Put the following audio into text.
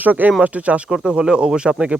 দর্শক, এই মাছটি চাষ করতে হলে অবশ্যই আপনাকে